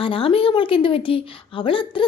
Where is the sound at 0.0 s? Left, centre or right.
Left.